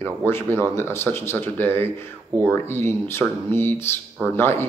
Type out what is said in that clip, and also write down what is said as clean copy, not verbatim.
Worshiping on such and such a day, or eating certain meats, or not.